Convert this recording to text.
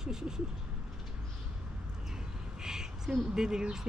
Sen de.